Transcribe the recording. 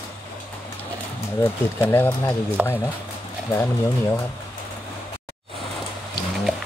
เริ่มติดกันแล้วครับน่าจะอยู่ให้เนาะอยากให้มันเหนียวเหนียวครับ